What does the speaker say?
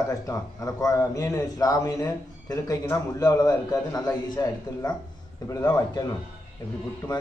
கஷ்டம். அந்த மீன் ஸ்ரா மீன் திருக்கைக்குன்னா முள் அவ்வளோவா இருக்காது, நல்லா ஈஸியாக எடுத்துடலாம். இப்படி தான் வைக்கணும். இப்படி புட்டு மாதிரி.